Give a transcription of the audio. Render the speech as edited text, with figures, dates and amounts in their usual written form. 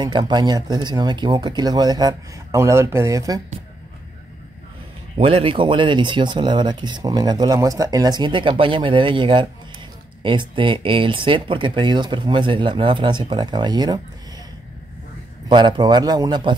En campaña 13, si no me equivoco. Aquí les voy a dejar a un lado el PDF. Huele rico, huele delicioso, la verdad que sí, me encantó la muestra. En la siguiente campaña me debe llegar el set, porque pedí dos perfumes de la Nueva Francia para caballero. Para probarla, una.